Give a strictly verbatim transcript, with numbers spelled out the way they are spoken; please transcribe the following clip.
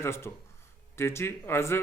असतो. त्याची अज.